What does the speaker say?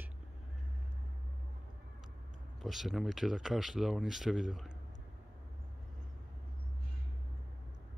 Pa se nemojte da kažete da ovo niste vidjeli.